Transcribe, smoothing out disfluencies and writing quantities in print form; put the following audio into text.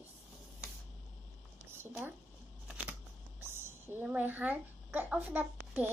See that? See my hand? Got off the.